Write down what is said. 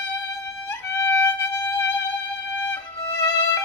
(no speech)